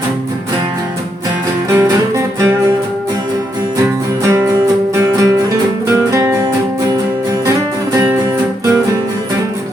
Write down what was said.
(no speech)